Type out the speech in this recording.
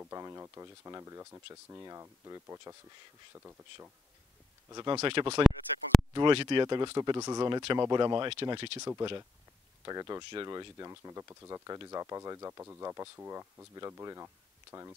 Pramenilo to, že jsme nebyli vlastně přesní a druhý poločas už se to zlepšilo. A zeptám se ještě poslední. Důležitý je takhle vstoupit do sezóny třema bodama ještě na hřišti soupeře. Tak je to určitě důležité, musíme to potvrzovat každý zápas a jít zápas od zápasu a sbírat body, no. Co nejméně.